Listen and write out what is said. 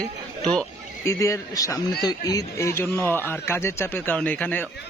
তো ঈদের সামনে তো ঈদ, এই জন্য আর কাজের চাপের কারণে এখানে।